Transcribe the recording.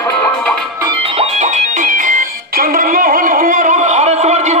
चंद्रमोहन कुंवर और हरेश्वर जी।